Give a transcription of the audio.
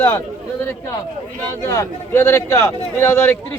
2001, 3000, 2001, 3031।